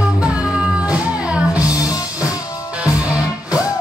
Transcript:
About it.